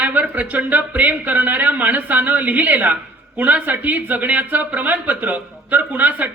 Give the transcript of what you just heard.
वर प्रचंड प्रेम करणाऱ्या माणसानं लिहिलेला कुणासाठी जगण्याचं प्रमाणपत्र तर कुणासाठी.